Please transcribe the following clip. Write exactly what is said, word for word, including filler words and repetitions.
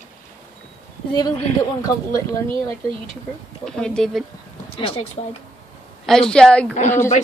Is David's gonna get one called Lit Lenny, like the YouTuber? Lit Lenny? David. Hashtag swag. Hashtag.